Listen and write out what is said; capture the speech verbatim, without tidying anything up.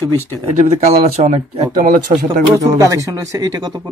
বিশ টাকা। এটার ভিতরে কালার আছে অনেক, একটা মালের ছয় সাতটা করে প্রচুর কালেকশন রয়েছে। এটা কত?